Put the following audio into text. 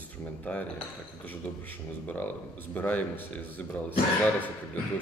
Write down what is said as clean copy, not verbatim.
Інструментарієм. Так, дуже добре, що ми збираємося і зібралися зараз для того,